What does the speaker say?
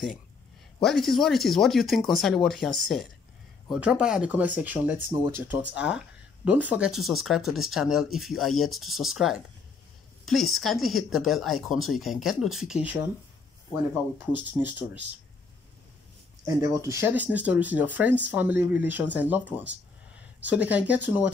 Thing. Well, it is what it is. What do you think concerning what he has said? Well, drop by at the comment section. Let's know what your thoughts are. Don't forget to subscribe to this channel if you are yet to subscribe. Please kindly hit the bell icon so you can get notification whenever we post new stories. Endeavor to share these new stories with your friends, family, relations, and loved ones so they can get to know what